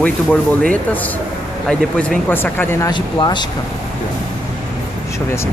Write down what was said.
8 borboletas. Aí depois vem com essa carenagem plástica. Deixa eu ver essa.